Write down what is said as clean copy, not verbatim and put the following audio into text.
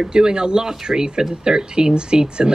Doing a lottery for the 13 seats in the